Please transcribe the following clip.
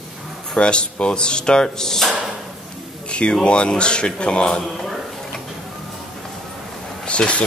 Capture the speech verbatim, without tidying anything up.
Press both starts. Q one should come on. System.